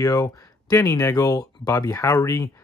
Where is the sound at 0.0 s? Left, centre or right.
Centre.